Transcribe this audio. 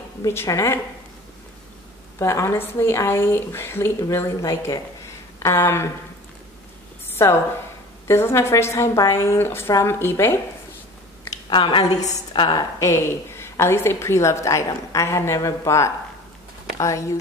Return it. But honestly, I really, really like it. So this was my first time buying from eBay. At least a pre-loved item. I had never bought a used.